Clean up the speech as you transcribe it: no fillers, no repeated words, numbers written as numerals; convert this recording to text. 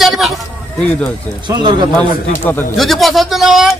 ঠিকই তো হচ্ছে, সুন্দর কথা, ঠিক কথা। যদি পছন্দ না হয়।